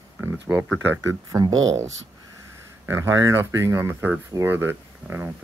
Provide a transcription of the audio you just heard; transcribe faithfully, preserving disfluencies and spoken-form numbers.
And it's well protected from balls. And high enough being on the third floor that I don't think.